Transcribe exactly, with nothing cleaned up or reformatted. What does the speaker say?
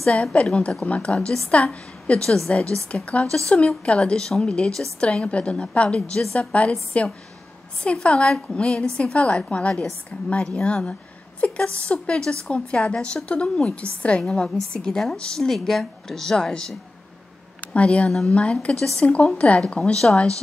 Zé pergunta como a Cláudia está e o tio Zé diz que a Cláudia sumiu, que ela deixou um bilhete estranho para Dona Paula e desapareceu. Sem falar com ele, sem falar com a Lalesca. Mariana fica super desconfiada, acha tudo muito estranho. Logo em seguida ela liga para o Jorge. Mariana marca de se encontrar com o Jorge.